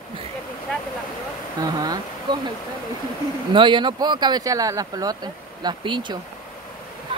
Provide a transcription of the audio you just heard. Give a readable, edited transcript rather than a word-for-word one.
Que pinchaste la pelota. Ajá. Con el pelo. No, yo no puedo cabecear las pelotas. Las pincho.